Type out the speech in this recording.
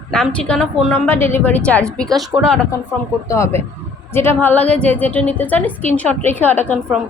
নাম, ঠিকানা, phone number, delivery charge বিকাশ করে অর্ডার কনফার্ম করতে হবে। যেটা ভালো লাগে, যে যেটা নিতে চান, স্ক্রিনশট রেখে অর্ডার কনফার্ম।